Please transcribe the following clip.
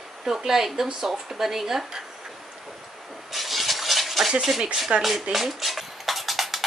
ढोकला एकदम सॉफ्ट बनेगा। अच्छे से मिक्स कर लेते हैं।